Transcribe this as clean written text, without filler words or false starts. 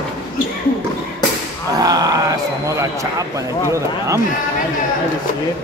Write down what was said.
Ah, sonó la chapa en el tiro de Ram. Ay, ay, sí.